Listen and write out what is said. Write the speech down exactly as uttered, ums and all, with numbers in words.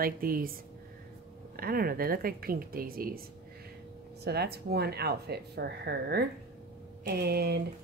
Like these, I don't know, they look like pink daisies. So that's one outfit for her. And